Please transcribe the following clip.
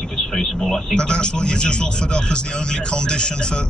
It's feasible. I think. But that's what you've just offered up as the only condition for.